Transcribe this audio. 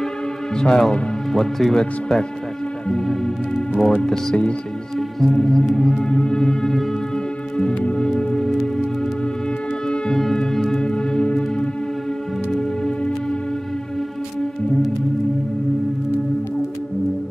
Child, what do you expect? Roared the sea.